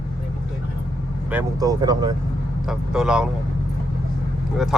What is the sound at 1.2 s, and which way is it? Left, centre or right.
Speech, centre.